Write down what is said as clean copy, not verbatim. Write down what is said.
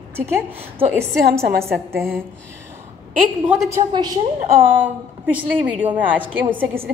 ठीक है, तो इससे हम समझ सकते हैं। एक बहुत अच्छा क्वेश्चन पिछले ही वीडियो में आज के मुझसे किसी ने।